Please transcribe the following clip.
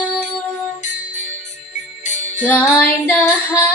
Climb the